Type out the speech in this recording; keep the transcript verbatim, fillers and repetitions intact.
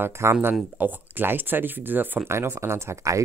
Kam dann auch gleichzeitig wieder von einem auf den anderen Tag.